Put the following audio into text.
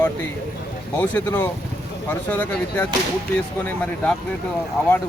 కాబట్టి భవిష్యత్తులో పరిశోధక విద్యార్థి పూర్తి చేసుకొని మరి డాక్టరేట్ అవార్డు.